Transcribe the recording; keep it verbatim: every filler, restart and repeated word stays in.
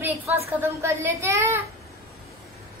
Breakfast खत्म कर लेते हैं।